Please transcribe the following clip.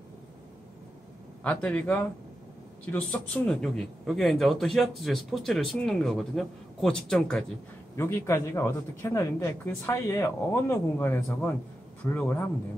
Artery가 뒤로 쏙 숨는 여기가 이제 adductor hiatus에서 posterior 숨는 거거든요. 그 직전까지 여기까지가 adductor canal인데 그 사이에 어느 공간에서건 블록을 하면 돼요.